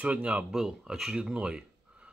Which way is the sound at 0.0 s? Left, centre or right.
Right.